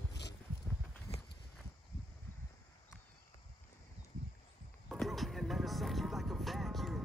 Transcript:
And let her suck you like a vacuum.